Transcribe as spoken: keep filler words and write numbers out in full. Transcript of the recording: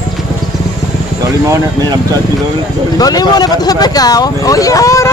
Dos limones, mira muchachos, dos, dos limones, dos limones para ese pescado. Oye, ahora.